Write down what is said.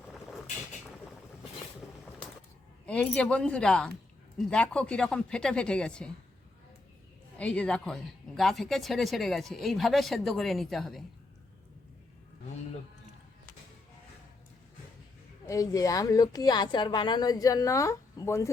এই যে বন্ধুরা দেখো কীরকম ফেটে ফেটে গেছে। এই যে দেখো গা থেকে ছেড়ে ছেড়ে গেছে। এইভাবে সেদ্ধ করে নিতে হবে। এই যে আমলকি আচার বানানোর জন্য বন্ধু।